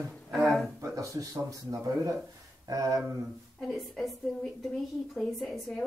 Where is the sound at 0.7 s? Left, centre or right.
Right.